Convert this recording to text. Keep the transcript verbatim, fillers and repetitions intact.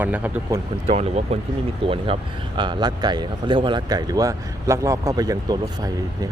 นะครับทุกคนคนจรหรือว่าคนที่ไม่มีตั๋วนะครับอ่าลักไก่นะครับเขาเรียกว่าลักไก่หรือว่าลักลอบเข้าไปยังตัวรถไฟนะ